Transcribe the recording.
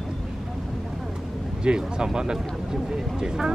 J は3番だっけ？ J。